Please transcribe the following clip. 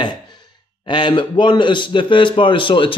One is the first bar is sort of